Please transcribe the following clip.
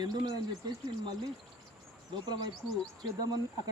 ఎండున్నదని చెప్పేసి నేను మళ్ళీ లోపల వైపుకు చేద్దామని అక్కడ.